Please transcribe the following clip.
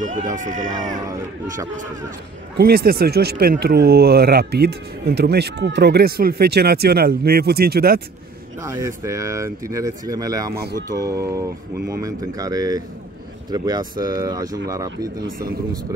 Jocul de astăzi de la U17. Cum este să joci pentru Rapid într-un meci cu Progresul FC Național? Nu e puțin ciudat? Da, este. În tinerețile mele am avut un moment în care trebuia să ajung la Rapid, însă în drum spre